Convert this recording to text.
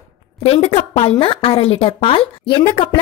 2 cup பால்னா அரை litre பால். எந்த கப்ல